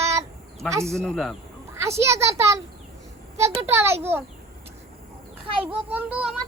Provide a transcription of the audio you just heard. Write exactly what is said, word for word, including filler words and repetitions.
আর বাকি কোনো লাভ। আশি হাজার তার প্যাকেট আড়াইব খাইব বন্ধু আমার।